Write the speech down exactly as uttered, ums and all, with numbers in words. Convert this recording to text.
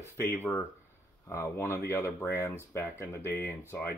Favor uh, one of the other brands back in the day, and so I